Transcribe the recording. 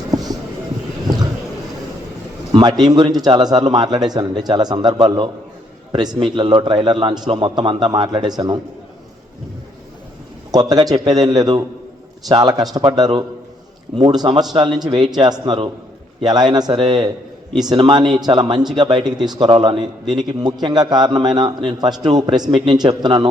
మా టీం గురించి చాలాసార్లు మాట్లాడేశానండి, చాలా సందర్భాల్లో, ప్రెస్ మీట్లలో, ట్రైలర్ లాంచ్లో మొత్తం అంతా మాట్లాడేశాను. కొత్తగా చెప్పేదేం లేదు. చాలా కష్టపడ్డారు, 3 సంవత్సరాల నుంచి వెయిట్ చేస్తున్నారు, ఎలా అయినా సరే ఈ సినిమాని చాలా మంచిగా బయటికి తీసుకురావాలని. దీనికి ముఖ్యంగా కారణమైన నేను first press meet నుంచి చెప్తున్నాను.